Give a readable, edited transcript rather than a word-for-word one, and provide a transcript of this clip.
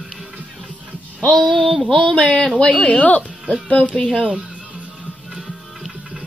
Home, home and away. Hurry up. Let's both be home.